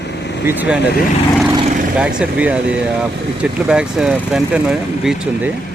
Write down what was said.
Beach wand అది. Back side అది ఈ చెట్లు back front beach ఉంది.